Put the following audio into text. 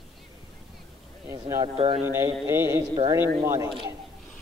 He's not burning AP, he's burning money.